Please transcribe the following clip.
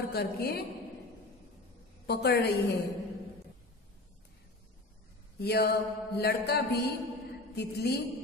करके पकड़ रही है। यह लड़का भी तितली।